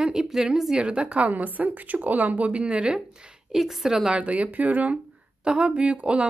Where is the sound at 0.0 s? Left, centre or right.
Centre.